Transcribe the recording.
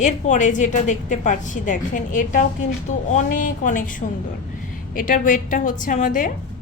এরপরে যেটা দেখতে পাচ্ছি দেখেন, এটাও কিন্তু অনেক অনেক সুন্দর। এটার ওয়েটটা হচ্ছে আমাদের।